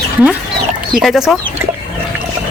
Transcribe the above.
কি খাইতেছ?